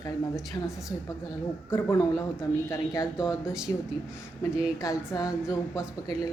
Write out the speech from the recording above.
काल माझा छान असा स्वयंपाक झाला, लवकर बनवला होता मी, कारण की आज द्वादशी होती, म्हणजे कालचा जो उपवास पकडलेला.